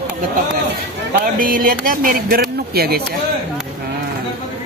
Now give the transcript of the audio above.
Getok guys. Kalau dilihat-lihat mirip gerenuk ya guys ya. Nah.